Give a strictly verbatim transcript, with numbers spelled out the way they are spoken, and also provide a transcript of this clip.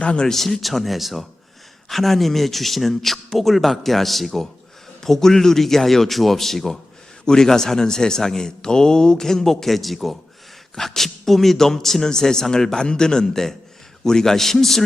사랑을 실천해서 하나님이 주시는 축복을 받게 하시고 복을 누리게 하여 주옵시고, 우리가 사는 세상이 더욱 행복해지고 기쁨이 넘치는 세상을 만드는데 우리가 힘쓸.